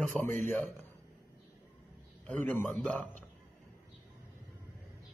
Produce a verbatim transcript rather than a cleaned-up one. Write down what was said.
Una familia, hay una hermandad.